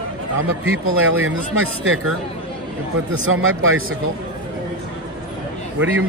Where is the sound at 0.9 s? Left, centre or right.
Right.